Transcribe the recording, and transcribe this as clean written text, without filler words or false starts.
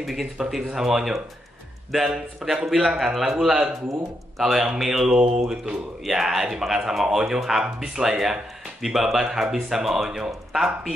Bikin seperti itu sama Onyo. Dan seperti aku bilang kan, lagu-lagu kalau yang melo gitu ya dimakan sama Onyo habis lah ya, dibabat habis sama Onyo. Tapi